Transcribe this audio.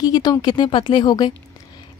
कि तुम कितने पतले हो गए।